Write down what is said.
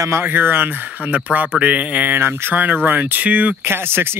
I'm out here on the property and I'm trying to run two Cat6